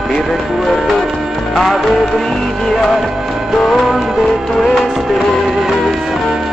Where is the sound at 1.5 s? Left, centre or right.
Centre.